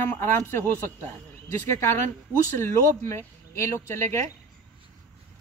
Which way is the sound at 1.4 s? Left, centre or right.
Left.